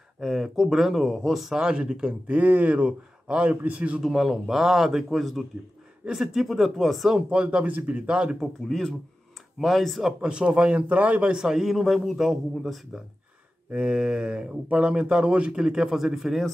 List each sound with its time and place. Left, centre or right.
0.2 s speech: centre; by 4.0 s right
4.0 s speech: centre
7.2 s speech: centre
8.4 s speech: centre
10.2 s speech: centre
13.7 s speech: centre